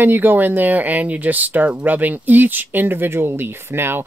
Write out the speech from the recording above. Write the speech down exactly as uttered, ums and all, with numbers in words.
And you go in there and you just start rubbing each individual leaf. Now,